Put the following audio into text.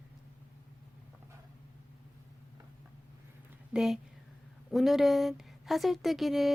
네, 오늘은 사슬뜨기를